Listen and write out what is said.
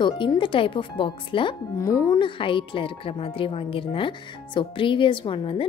So இந்த type of பாக்ஸில் 3 ஹைட்டில் இருக்கிற மாதிரி வாங்கியிருந்தேன். So previous one வந்து